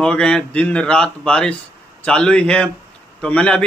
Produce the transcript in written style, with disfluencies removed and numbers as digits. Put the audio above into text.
हो गए हैं, दिन रात बारिश चालू ही है। तो मैंने अभी